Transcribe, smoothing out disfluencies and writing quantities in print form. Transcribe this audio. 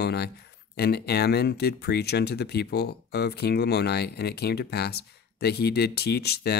And Ammon did preach unto the people of King Lamoni, and it came to pass that he did teach them.